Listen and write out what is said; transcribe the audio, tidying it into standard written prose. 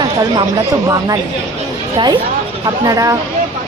কারণ আমরা তো বাঙালি। তাই আপনারা।